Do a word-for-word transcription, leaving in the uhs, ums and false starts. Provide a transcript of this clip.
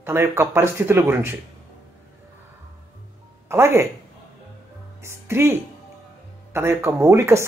తన యొక్క పరిస్థితుల గురించి, అలాగే స్త్రీ తన యొక్క మౌలిక.